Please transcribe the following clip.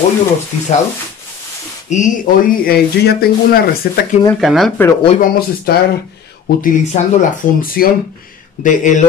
Pollo rostizado. Y hoy yo ya tengo una receta aquí en el canal, pero hoy vamos a estar utilizando la función del